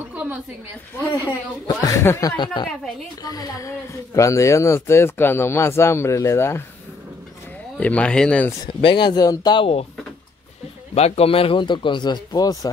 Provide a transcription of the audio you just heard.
Como sin mi esposo, yo me imagino que feliz come la bebé. Cuando yo no estoy es cuando más hambre le da. Imagínense. Vénganse, don Tavo. Va a comer junto con su esposa.